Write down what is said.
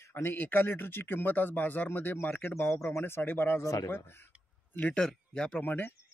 आणि एका लिटरची किंमत आज बाजारमध्ये मार्केट भावाप्रमाणे 12,500 रुपये लिटर याप्रमाणे.